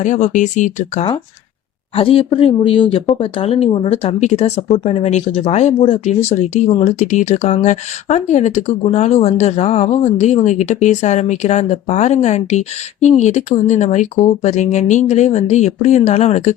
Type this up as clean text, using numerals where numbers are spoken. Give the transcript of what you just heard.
அவ பேசிட்டு இருக்கா. அது எப்படி முடியும்? எப்ப பார்த்தாலும் நீ உன்னோட தம்பிக்கு தான் சப்போர்ட் பண்ணுவ, நீ கொஞ்சம் வாய மூடு அப்படின்னு சொல்லிட்டு இவங்களும் திட்டிட்டு இருக்காங்க. அந்த இடத்துக்கு குணாலும் வந்துடுறான். அவன் வந்து இவங்க கிட்ட பேச ஆரம்பிக்கிறான். இந்த பாருங்க ஆண்டி, நீங்க எதுக்கு வந்து இந்த மாதிரி கோவப்படுறீங்க? நீங்களே வந்து எப்படி இருந்தாலும் அவனுக்கு